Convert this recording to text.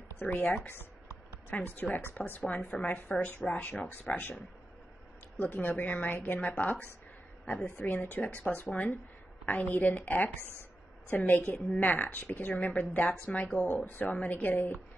3x times 2x plus 1 for my first rational expression. Looking over here in my box, I have the 3 and the 2x plus 1. I need an x to make it match because remember, that's my goal. So I'm going to get a